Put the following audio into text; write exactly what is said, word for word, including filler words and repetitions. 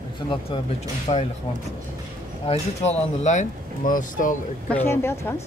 Ik vind dat een beetje onveilig, want hij zit wel aan de lijn, maar stel ik... Mag jij in beeld trouwens?